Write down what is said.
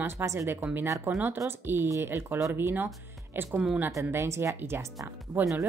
Más fácil de combinar con otros y el color vino es como una tendencia y ya está. Bueno, luego.